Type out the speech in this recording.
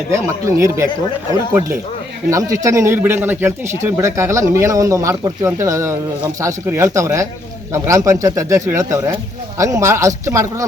ಇದೆ, ಮಕ್ಳಿಗೆ ನೀರು ಬೇಕು, ಅವ್ರಿಗೆ ಕೊಡಲಿ. ನಮ್ಮ ಸಿಸ್ಟರ್ನಿ ನೀರು ಬಿಡಿ ಅಂತ ನಾನು ಕೇಳ್ತೀನಿ. ಸಿಸ್ಟರ್ ಬಿಡೋಕ್ಕಾಗಲ್ಲ, ನಿಮಗೇನೋ ಒಂದು ಮಾಡ್ಕೊಡ್ತೀವಿ ಅಂತೇಳಿ ನಮ್ಮ ಶಾಸಕರು ಹೇಳ್ತಾವ್ರೆ, ನಮ್ಮ ಗ್ರಾಮ ಪಂಚಾಯತ್ ಅಧ್ಯಕ್ಷರು ಹೇಳ್ತಾವ್ರೆ. ಹಂಗೆ ಅಷ್ಟು ಮಾಡ್ಕೊಟ್ರೆ.